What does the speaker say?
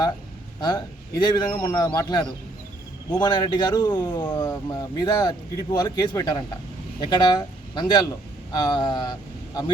ఇదే విధంగా మొన్న మాట్లాడారు. భూమానారెడ్డి గారు మీద టీడీపీ వాళ్ళు కేసు పెట్టారంట. ఎక్కడ? నంద్యాలలో.